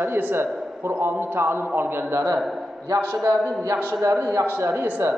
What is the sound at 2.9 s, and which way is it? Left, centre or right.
Speech, right.